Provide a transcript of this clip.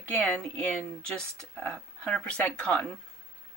Again, in just 100% cotton.